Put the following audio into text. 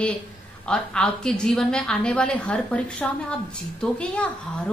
और आपके जीवन में आने वाले हर परीक्षा में आप जीतोगे या हारोगे।